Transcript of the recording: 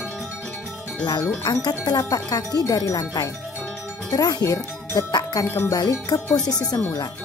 Lalu angkat telapak kaki dari lantai. Terakhir, letakkan kembali ke posisi semula.